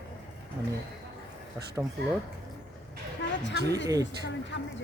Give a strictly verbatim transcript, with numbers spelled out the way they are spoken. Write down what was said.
মানে অষ্টম floor, G eight.